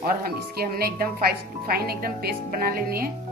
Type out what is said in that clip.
और हम इसकी हमने एकदम फाइन एकदम पेस्ट बना लेनी है।